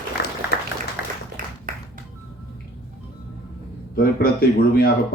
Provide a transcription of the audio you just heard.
திரைப்படத்தை முழுமையாக.